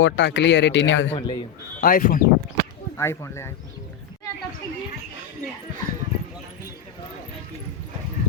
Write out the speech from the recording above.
ફોટા ક્લિયરિટી નહીં આવતી. આઈફોન, આઈફોન લે, આઈફોન.